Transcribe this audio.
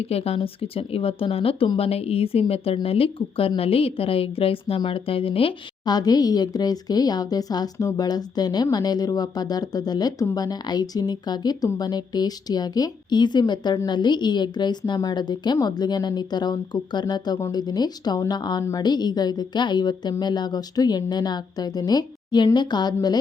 ಗಾನುಸ್ kitchen. ಇವತ್ತು ನಾನು ತುಂಬಾ ಈಸಿ ಮೆಥಡ್ನಲ್ಲಿ ಕುಕ್ಕರ್ನಲ್ಲಿ ಈ ಥರ ಎಗ್ ರೈಸ್ನ ಮಾಡ್ತಾಯಿದ್ದೀನಿ. ಹಾಗೆ ಈ ಎಗ್ ರೈಸ್ಗೆ ಯಾವುದೇ ಸಾಸ್ನು ಬಳಸ್ದೇನೆ ಮನೆಯಲ್ಲಿರುವ ಪದಾರ್ಥದಲ್ಲೇ ತುಂಬಾ ಹೈಜಿನಿಕ್ ಆಗಿ ತುಂಬಾ ಟೇಸ್ಟಿಯಾಗಿ ಈಸಿ ಮೆಥಡ್ನಲ್ಲಿ ಈ ಎಗ್ ರೈಸ್ನ ಮಾಡೋದಕ್ಕೆ ಮೊದಲಿಗೆ ನಾನು ಈ ಥರ ಒಂದು ಕುಕ್ಕರ್ನ ತೊಗೊಂಡಿದ್ದೀನಿ. ಸ್ಟವ್ನ ಆನ್ ಮಾಡಿ ಈಗ ಇದಕ್ಕೆ 50 ml ಆಗೋಷ್ಟು ಎಣ್ಣೆನ ಹಾಕ್ತಾಯಿದ್ದೀನಿ. ಎಣ್ಣೆ ಕಾದ್ಮೇಲೆ.